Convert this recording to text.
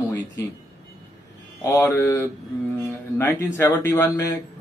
हुई थी। और 1971 में।